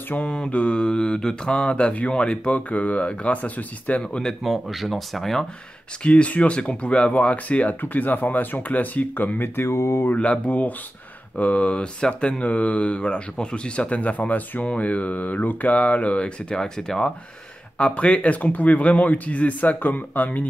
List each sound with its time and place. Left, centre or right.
0.3 s mantra: left
4.0 s speech: centre
4.4 s speech: centre
6.0 s mantra: left
7.8 s speech: left
9.7 s speech: left
10.4 s speech: left
11.3 s mantra: left; by 17.1 s centre
17.7 s mantra: left